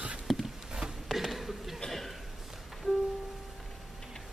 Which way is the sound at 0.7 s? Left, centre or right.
Right.